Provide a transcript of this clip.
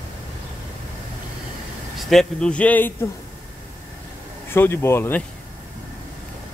Step do jeito. Show de bola, né?